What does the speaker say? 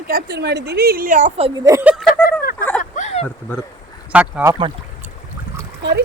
Capture ಮಾಡಿದ್ದೀವಿ, ಇಲ್ಲಿ of ಆಗಿದೆ. ಬರುತ್ತೆ ಬರುತ್ತೆ, ಸಾಕು, ಆಫ್ ಮಾಡಿ. ಹರೀಶ್.